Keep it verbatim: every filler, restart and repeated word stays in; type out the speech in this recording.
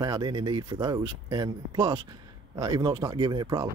Found any need for those. And plus, uh, even though it's not giving any problem.